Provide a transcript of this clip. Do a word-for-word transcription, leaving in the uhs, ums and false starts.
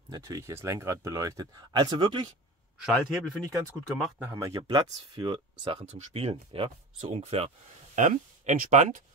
Natürlich ist Lenkrad beleuchtet. Also wirklich, Schalthebel finde ich ganz gut gemacht. Da haben wir hier Platz für Sachen zum Spielen. Ja, so ungefähr. Ähm, entspannt.